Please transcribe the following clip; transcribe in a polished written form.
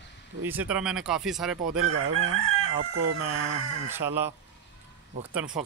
तो इसी तरह मैंने काफ़ी सारे पौधे लगाए हुए हैं। आपको मैं इंशाल्लाह वक्तन।